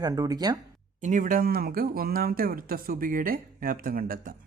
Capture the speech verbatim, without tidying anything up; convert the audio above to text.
കണ്ടുപിടിക്കാം. ഇനി ഇവിടെ നിന്ന് നമുക്ക് ഒന്നാമത്തെ വൃത്തസ്തൂപികയുടെ വ്യാപ്തം കണ്ടെത്താം.